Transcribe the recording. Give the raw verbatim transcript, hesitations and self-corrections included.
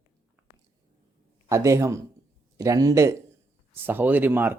അദ്ദേഹം രണ്ട് സഹോദരിമാർ.